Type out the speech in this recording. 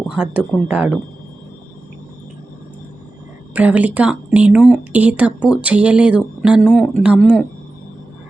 హత్తుకుంటాడు. ప్రవళిక, నేను ఏ తప్పు చెయ్యలేదు, నన్ను నమ్ము.